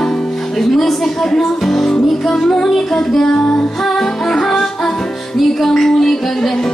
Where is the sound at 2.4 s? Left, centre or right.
Centre.